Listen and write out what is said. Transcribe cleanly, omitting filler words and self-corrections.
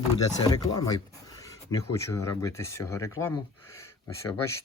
Буде це реклама. Не хочу робити з цього рекламу. Ось, бачите.